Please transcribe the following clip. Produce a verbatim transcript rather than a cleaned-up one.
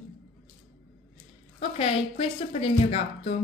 Ok, questo è per il mio gatto.